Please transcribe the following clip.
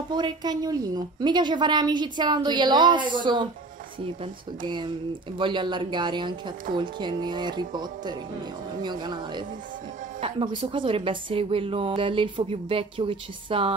Ho paura il cagnolino. Mica ci farei amicizia dandogli l'osso. Sì, penso che voglio allargare anche a Tolkien e a Harry Potter il mio canale, sì. Ma questo qua dovrebbe essere quello dell'elfo più vecchio che ci sta.